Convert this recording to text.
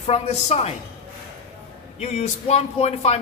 From the side, you use 1.5